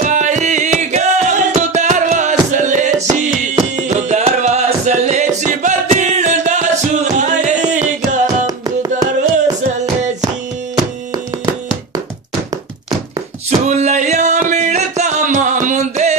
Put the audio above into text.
پائی گم دو دروازه لیچی، دو دروازه لیچی بدیل دا چولای گم دو دروازه لیچی۔ چولیا مڑتا مامدے۔